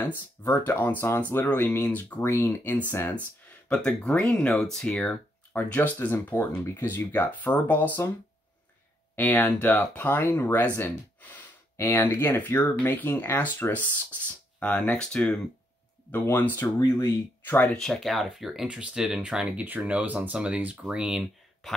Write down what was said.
Vert d'Encens literally means green incense, but the green notes here are just as important because you've got fir balsam and pine resin. And again, if you're making asterisks next to the ones to really try to check out if you're interested in trying to get your nose on some of these green pine